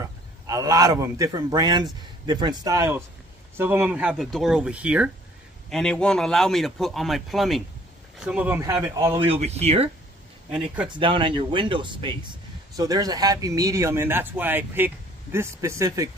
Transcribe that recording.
A lot of them, different brands, different styles. Some of them have the door over here, and it won't allow me to put on my plumbing. Some of them have it all the way over here, and it cuts down on your window space. So there's a happy medium, and that's why I pick this specific.